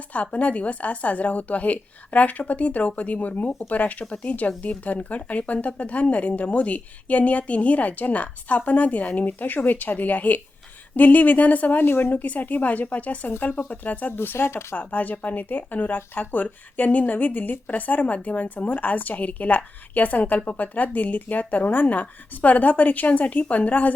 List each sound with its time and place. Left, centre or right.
0.1 s a woman's voice: left
11.8 s speech: left
12.1 s speech: left
14.2 s speech: left
14.8 s speech: left